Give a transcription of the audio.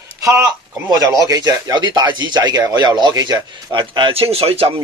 蝦咁我就攞幾隻，有啲帶子仔嘅我又攞幾隻。清水浸。